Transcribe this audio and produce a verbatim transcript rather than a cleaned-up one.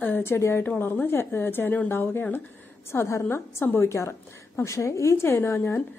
ചെടിയായിട്ട് വളർന്ന് ചേന ഉണ്ടാവുകയാണ് സാധാരണ സംഭവിക്കാറ്. പക്ഷേ ഈ ചേന ഞാൻ